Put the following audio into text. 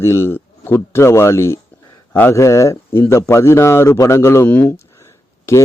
குற்றவாளி. ஆக இந்த 16 படங்களும் கே.